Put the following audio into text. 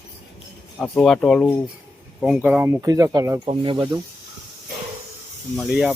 આપણું આ ટોલું કોમ કરવા મૂકી દો, કલર કોમ ને બધું. મળીએ.